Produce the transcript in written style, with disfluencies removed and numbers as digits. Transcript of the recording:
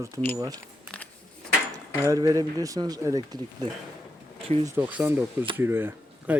Hortumu var. Ayar verebiliyorsunuz, elektrikli. 299 euroya.